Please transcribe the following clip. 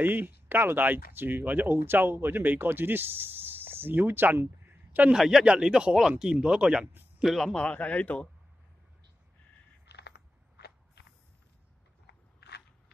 喺加拿大住或者澳洲或者美國住啲小鎮，真係一日你都可能見唔到一個人。你諗下喺度。